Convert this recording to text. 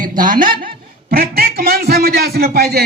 दानत प्रत्येक माणसामध्ये असलं पाहिजे.